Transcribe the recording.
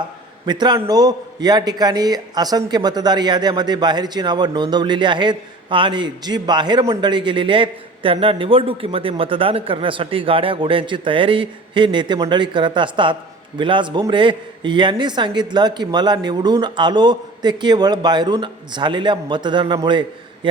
मित्रांनो, या ठिकाणी असंख्य मतदार याद्यामध्ये बाहेरची नावं नोंदवलेली आहेत आणि जी बाहेर मंडळी गेलेली आहेत त्यांना निवडणुकीमध्ये मतदान करण्यासाठी गाड्या घोड्यांची तयारी ही नेते मंडळी करत असतात. विलास भुमरे यांनी सांगितलं की मला निवडून आलो ते केवळ बाहेरून झालेल्या मतदानामुळे.